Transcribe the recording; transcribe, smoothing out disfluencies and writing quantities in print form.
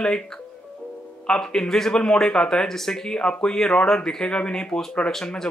Like आप invisible mode एक आता है जिससे कि आपको ये रॉ डर्ट दिखेगा भी नहीं पोस्ट प्रोडक्शन में जब।